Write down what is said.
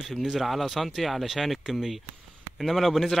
بنزرع على سنتي علشان الكمية. إنما لو بنزرع.